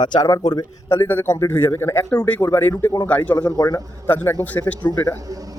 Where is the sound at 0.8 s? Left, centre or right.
Left.